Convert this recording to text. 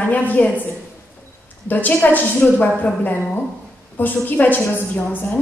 Wiedzy, dociekać źródła problemu, poszukiwać rozwiązań.